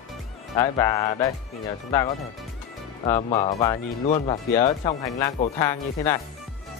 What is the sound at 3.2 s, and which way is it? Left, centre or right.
Speech, centre.